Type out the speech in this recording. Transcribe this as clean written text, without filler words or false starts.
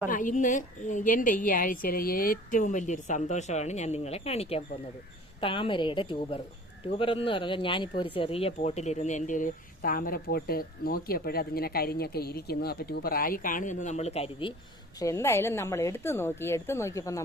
ഇന്ന് എൻ്റെ ഈ ആഴ്ചയിലെ ഏറ്റവും വലിയൊരു സന്തോഷമാണ് ഞാൻ നിങ്ങളെ കാണിക്കാൻ പോകുന്നത്. താമരയുടെ ട്യൂബർ എന്ന് പറഞ്ഞാൽ ഞാനിപ്പോൾ ഒരു ചെറിയ പോട്ടിലിരുന്ന് എൻ്റെ ഒരു താമര പോട്ട് നോക്കിയപ്പോഴതിങ്ങനെ കരിഞ്ഞൊക്കെ ഇരിക്കുന്നു. അപ്പോൾ ട്യൂബറായി കാണുമെന്ന് നമ്മൾ കരുതി. പക്ഷെ എന്തായാലും നമ്മൾ എടുത്തു നോക്കിയപ്പോൾ.